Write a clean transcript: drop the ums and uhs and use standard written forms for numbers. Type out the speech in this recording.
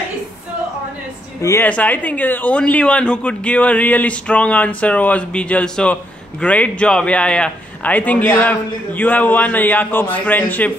He's so honest, you know. Yes, I think the only one who could give a really strong answer was Bijal. So great job. Yeah. I think you have won a Jacob's friendship.